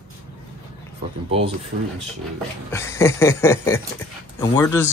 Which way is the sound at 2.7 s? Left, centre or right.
Centre.